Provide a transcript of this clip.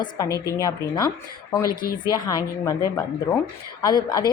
பண்ணிட்டீங்க அப்படின்னா உங்களுக்கு ஈஸியாக ஹேங்கிங் வந்து வந்துடும். அதே.